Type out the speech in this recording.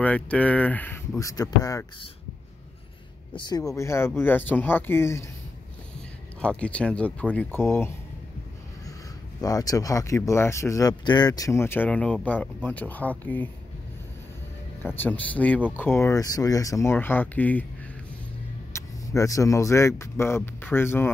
Right there, booster packs. Let's see what we have. We got some hockey. Hockey tins look pretty cool. Lots of hockey blasters up there. Too much I don't know about a bunch of hockey. Got some sleeve, of course. We got some more hockey. Got some mosaic prism.